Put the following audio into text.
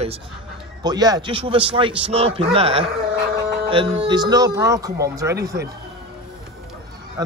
But yeah, just with a slight slope in there, and there's no broken ones or anything. And